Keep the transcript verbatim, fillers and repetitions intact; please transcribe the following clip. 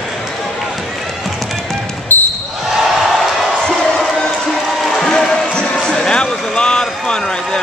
And that was a lot of fun right there.